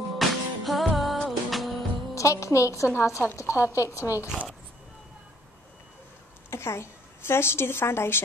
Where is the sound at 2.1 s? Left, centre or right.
Left.